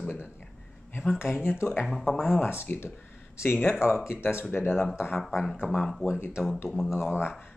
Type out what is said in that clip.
Sebenarnya. Memang kayaknya tuh emang pemalas gitu. Sehingga kalau kita sudah dalam tahapan kemampuan kita untuk mengelola